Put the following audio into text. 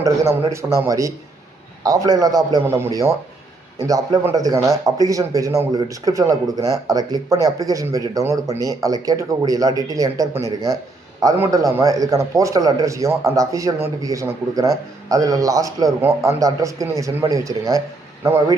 பண்ணுறது நான் முன்னாடி சொன்ன மாதிரி ஆஃப்லைனில் தான் அப்ளை பண்ண முடியும். இந்த அப்ளை பண்ணுறதுக்கான அப்ளிகேஷன் பேஜ் நான் உங்களுக்கு டிஸ்கிரிப்ஷனில் கொடுக்குறேன். அதை கிளிக் பண்ணி அப்ளிகேஷன் பேஜை டவுன்லோட் பண்ணி அதில் கேட்டிருக்கக்கூடிய எல்லா டீட்டெயிலும் என்டர் பண்ணிடுங்க. அது மட்டும் இல்லாமல் இதுக்கான போஸ்டல் அட்ரஸையும் அந்த அஃபிஷியல் நோட்டிஃபிகேஷனை கொடுக்குறேன். அதில் லாஸ்ட்டில் இருக்கும். அந்த அட்ரஸ்க்கு நீங்கள் சென்ட் பண்ணி வச்சுருங்க. நம்ம வீடியோ.